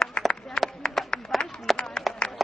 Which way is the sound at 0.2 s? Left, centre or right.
Left.